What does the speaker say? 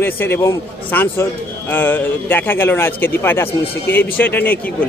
কংগ্রেসের এবং সাংসদ দেখা গেল না আজকে দীপা দাস মুন্সিকে, এই বিষয়টা নিয়ে কি বলবেন?